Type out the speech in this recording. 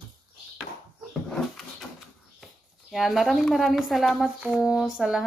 Yan, maraming maraming salamat po sa lahat.